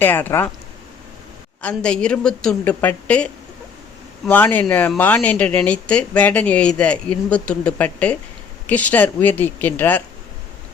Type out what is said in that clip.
வேட்டையாடுறான். அந்த இரும்பு துண்டு பட்டு மான் என்று நினைத்து வேடன் எய்த இரும்பு துண்டு பட்டு கிருஷ்ணர் உயிர் நீக்கின்றார்.